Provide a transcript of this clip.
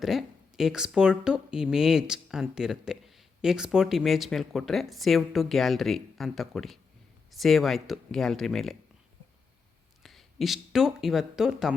Export image ಅಂತಿರುತ್ತೆ. Export image ಮೇಲೆ ಕೊಟ್ಟರೆ save to gallery ಅಂತ ಕೊಡಿ. ಸೇವ್ ಆಯಿತು ಗ್ಯಾಲ್ರಿ ಮೇಲೆ. ಇಷ್ಟು ಇವತ್ತು.